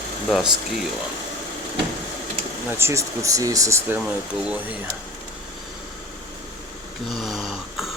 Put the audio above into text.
Да, з Києва. На чистку всієї системи екології. Так.